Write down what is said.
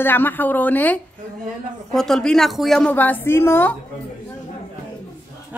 ܥܡ ܚܒܪ̈ܢܐ. ܟܛܠܒܝܢܟܘ ܝܘܡܐ ܒܣܝܡܐ.